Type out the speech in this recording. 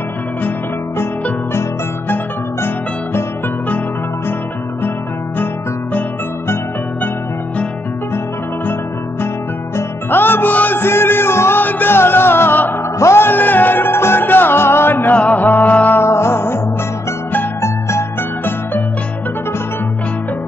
Abu Siri Odala Haler Madana.